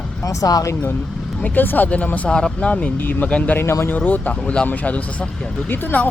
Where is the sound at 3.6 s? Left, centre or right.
Left.